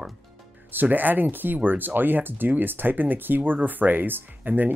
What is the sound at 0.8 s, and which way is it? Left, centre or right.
Speech, right.